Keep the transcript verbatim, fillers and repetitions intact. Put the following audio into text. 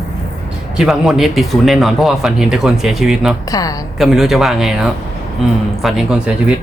คิดว่างวดนี้ติดศูนย์แน่นอนเพราะว่าฝันเห็นแต่คนเสียชีวิตเนาะ ค่ะ ก็ไม่รู้จะว่าไงเนาะอืมฝันเห็นคนเสียชีวิต